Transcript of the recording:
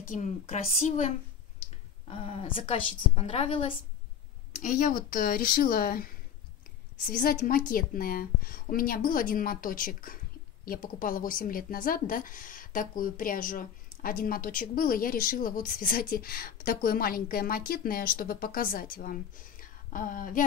Таким красивым. Заказчице понравилось. И я вот решила связать макетное. У меня был один моточек, я покупала 8 лет назад, да, такую пряжу. Один моточек был, и я решила вот связать такое маленькое макетное, чтобы показать вам.